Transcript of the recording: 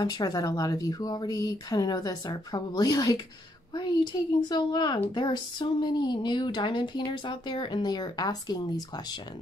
I'm sure that a lot of you who already kind of know this are probably like, why are you taking so long? There are so many new diamond painters out there and they are asking these questions.